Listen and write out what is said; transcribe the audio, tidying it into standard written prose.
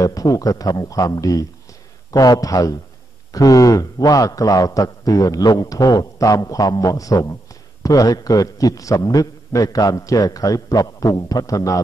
ผู้กระทำความดี กอไผ่ คือว่ากล่าวตักเตือนลงโทษตามความเหมาะสมเพื่อให้เกิดจิตสำนึกในการแก้ไขปรับปรุงพัฒนา